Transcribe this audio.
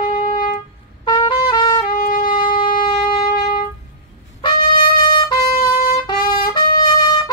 (no speech)